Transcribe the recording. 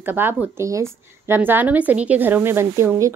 कबाब होते हैं, रमज़ानों में सभी के घरों में बनते होंगे।